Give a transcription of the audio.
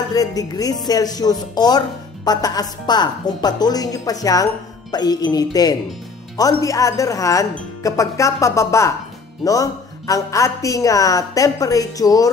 Degrees Celsius or pataas pa kung patuloy nyo pa siyang paiinitin. On the other hand, kapag ka pababa, no, ang ating temperature.